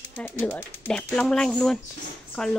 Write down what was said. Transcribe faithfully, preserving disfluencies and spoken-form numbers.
Đấy, lửa đẹp long lanh luôn. Còn lửa